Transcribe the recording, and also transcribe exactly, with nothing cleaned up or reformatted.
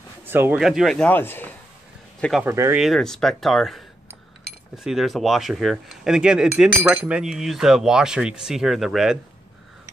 So what we're gonna do right now is take off our variator, inspect our, you see there's the washer here. And again, it didn't recommend you use the washer. You can see here in the red.